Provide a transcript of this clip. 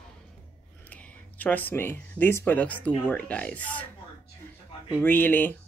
Trust me, these products do work, guys. Really